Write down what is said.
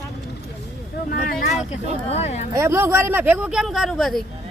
હવે મોંઘવારીમાં ભેગું કેમ કરું બધું?